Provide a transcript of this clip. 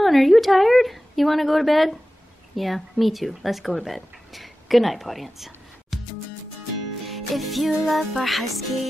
Are you tired? You want to go to bed? Yeah, me too. Let's go to bed. Good night, Pawdience. If you love our husky.